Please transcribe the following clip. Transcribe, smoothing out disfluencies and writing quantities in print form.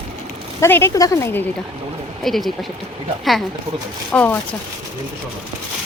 দাদা, এটা একটু দেখান না, এই যে এটা, এইটা, এই যে পাশেরটা। হ্যাঁ। ছোট সাইজ। ও আচ্ছা।